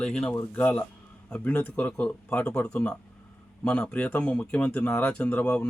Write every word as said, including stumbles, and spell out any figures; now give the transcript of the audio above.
బలహీన వర్గాల అభ్యున్నతి కొరకు పాటుపడుతున్న మన ప్రియతమ ముఖ్యమంత్రి నారా చంద్రబాబు.